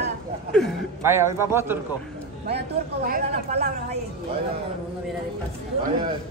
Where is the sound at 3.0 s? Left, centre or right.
Right.